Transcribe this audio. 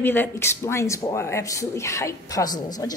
Maybe that explains why I absolutely hate puzzles. I just